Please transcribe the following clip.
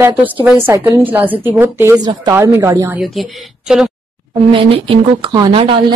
है तो उसकी वजह से साइकिल नहीं चला सकती, बहुत तेज रफ्तार में गाड़ियां आ रही होती हैं। चलो अब मैंने इनको खाना डालना।